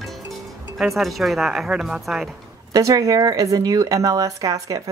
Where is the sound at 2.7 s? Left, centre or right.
Right.